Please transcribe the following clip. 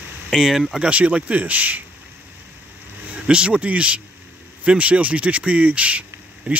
And I gotta say it like this. This is what these femcels and these ditch pigs and these